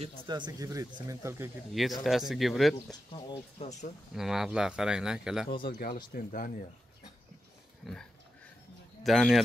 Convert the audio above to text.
Yettitasi gibrid, sementalka gibrid. Yettitasi gibrid. Chiqqan oltitasi Mablag' qaranglar, akalar. Toza Golshteyn Daniya. Daniya.